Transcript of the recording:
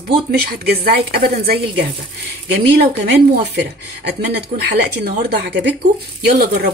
مظبوط، مش هتجزعك ابدا زي الجاهزة. جميلة وكمان موفره. أتمنى تكون حلقتي النهارده عجبتكم، يلا جربوا.